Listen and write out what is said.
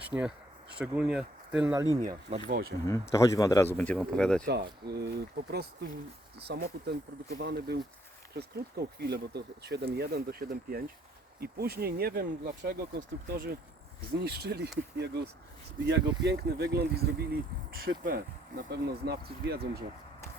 Właśnie szczególnie tylna linia nadwozia. To chodźmy od razu, będziemy opowiadać. Tak, po prostu samochód ten produkowany był przez krótką chwilę, bo to 7.1 do 7.5 i później nie wiem dlaczego konstruktorzy zniszczyli jego piękny wygląd i zrobili 3P. Na pewno znawcy wiedzą, że